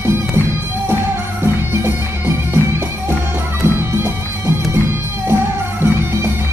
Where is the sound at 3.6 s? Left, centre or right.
Right.